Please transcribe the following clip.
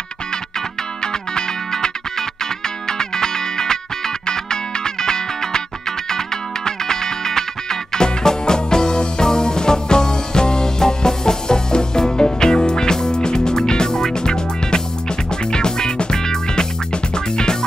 (no speech)